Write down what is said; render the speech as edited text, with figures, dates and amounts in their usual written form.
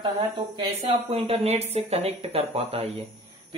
है तो कैसे आपको इंटरनेट से कनेक्ट कर पाता है ये। तो।